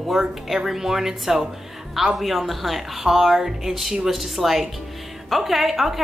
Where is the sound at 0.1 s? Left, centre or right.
Centre.